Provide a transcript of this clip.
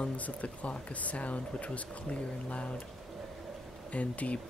Lungs of the clock a sound which was clear and loud and deep.